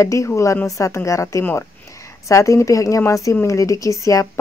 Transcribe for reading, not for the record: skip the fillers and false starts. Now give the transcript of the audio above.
di Hula, Nusa Tenggara Timur. Saat ini pihaknya masih menyelidiki siapa